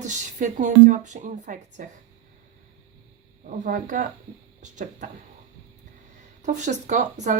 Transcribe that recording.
Też świetnie działa przy infekcjach. Uwaga, szczypta. To wszystko zależy.